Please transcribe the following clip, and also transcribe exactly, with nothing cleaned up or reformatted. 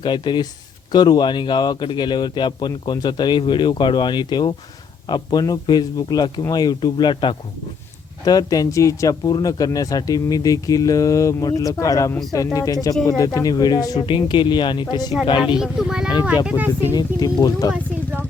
काहीतरी स- करू आणि गावाकडे गेल्यावरती आपण कोणता तरी व्हिडिओ काढू आणि तो आपण फेसबुकला किंवा यूट्यूबला टाकू. तर त्यांची इच्छा पूर्ण करण्यासाठी मी देखील अ, म्हटलं काढा. मग त्यांनी त्यांच्या पद्धतीने व्हिडिओ शूटिंग केली आणि तशी काढली आणि त्या पद्धतीने ते बोलतात. असेल ब्लॉग.